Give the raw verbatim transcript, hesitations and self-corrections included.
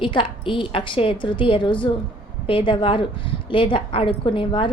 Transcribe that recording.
ఇక ఈ అక్షయ తృతీయ రోజు పేదవారు లేదా అడుక్కునేవారు.